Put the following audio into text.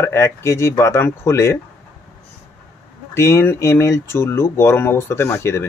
1 KG বাদাম খোলে 10 ml চুল্লু গরম অবস্থাতে মাখিয়ে দেবেন।